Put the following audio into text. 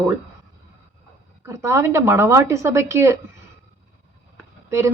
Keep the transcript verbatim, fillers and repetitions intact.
കർത്താവിന്റെ മണവാട്ടി സഭയ്ക്ക്.